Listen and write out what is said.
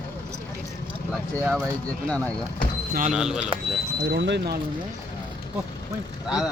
1,50,000 చెప్పినా నాకు. నాలుగు. నాలుగు వల్ల ఉందిలే. అది రెండు, ఇది నాలుగు ఉందా? రాదా.